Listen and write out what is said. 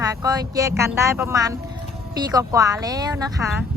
ก็แยกกันได้ประมาณปีกว่าๆแล้วนะคะ